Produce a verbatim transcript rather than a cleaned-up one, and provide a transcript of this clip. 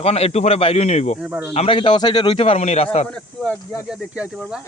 এখন একটু পরে বাইরে নিইব। আমরা কিন্তু ও সাইডে রইতে পারবো নি রাস্তা? এখন একটু গিয়া গিয়া দেখে আইতে পারবা।